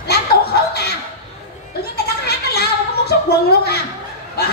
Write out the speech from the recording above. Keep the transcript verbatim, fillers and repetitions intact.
Làm tụt hứng à. Tự nhiên ta đang hát cái lao có muốn xúc quần luôn à. Bà.